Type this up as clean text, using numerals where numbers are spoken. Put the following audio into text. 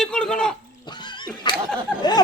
கொடுக்கணும்.